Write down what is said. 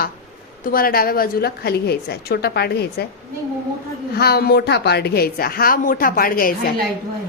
तुम्हाला डाव्या बाजूला खाली घ्यायचा आहे, छोटा पार्ट घ्यायचा आहे. नाही, मोठा घेऊ. हा मोठा पार्ट घ्यायचा, हा मोठा पार्ट घ्यायचा आहे. हायलाइट.